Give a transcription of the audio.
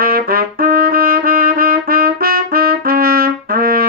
(no speech)